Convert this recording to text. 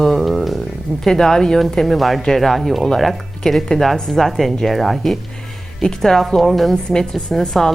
Tedavi yöntemi var cerrahi olarak. Bir kere tedavisi zaten cerrahi. İki taraflı organın simetrisini